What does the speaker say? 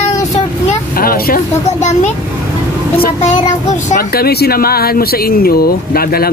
Ang shirt niya. Ah, siya? Tuko damit. Pinapahiram ko siya. Pag kami sinamahan mo sa inyo, dadala.